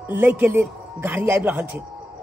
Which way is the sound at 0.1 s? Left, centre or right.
Centre.